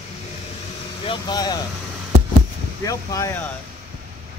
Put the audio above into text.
不要拍啊！不要拍啊！